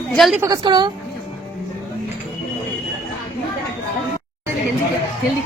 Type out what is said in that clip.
জলদি ফোকাস করো।